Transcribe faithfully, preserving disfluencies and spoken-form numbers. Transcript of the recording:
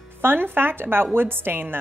Fun fact about wood stain though.